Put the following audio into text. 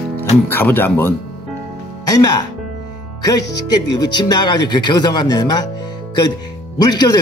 한번 가보자 한번. 아니마 그 집 나와가지고 그 경성 갔네 마. 그 물결.